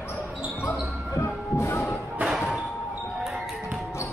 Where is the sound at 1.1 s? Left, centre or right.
Left.